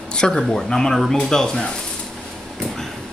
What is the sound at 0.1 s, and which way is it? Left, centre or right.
Speech, centre.